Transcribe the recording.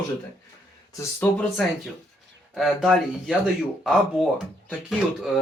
Це 100%. Далі я даю або такі от.